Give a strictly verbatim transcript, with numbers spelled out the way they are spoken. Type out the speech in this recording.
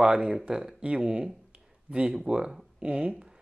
quarenta e um vírgula um.